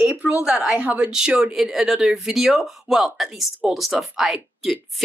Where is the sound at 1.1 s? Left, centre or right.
Centre.